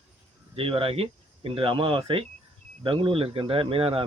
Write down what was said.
ஜெய் வராகி. இன்று அமாவாசை. பெங்களூரில் இருக்கின்ற மீனாராம.